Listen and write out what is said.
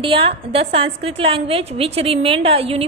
India, the Sanskrit language, which remained.